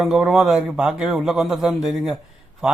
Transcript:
கோபுரமாக தான் இருக்குது. பார்க்கவே உள்ளே வந்தால் தான் தெரியுங்க.